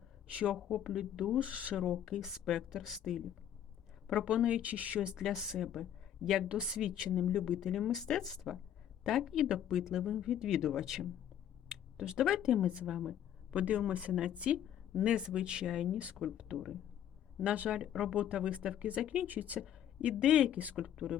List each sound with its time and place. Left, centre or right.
0.4 s speech: centre
1.4 s speech: right
2.0 s a woman's voice: centre
4.0 s speech: centre
5.2 s a woman's voice: centre
7.3 s a woman's voice: centre
9.3 s speech: centre
9.6 s a woman's voice: centre
12.6 s speech: right
16.2 s a woman's voice: centre
17.4 s speech: right
19.5 s speech: right
20.5 s speech: right